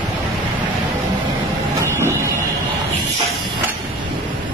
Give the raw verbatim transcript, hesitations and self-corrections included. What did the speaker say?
(no speech)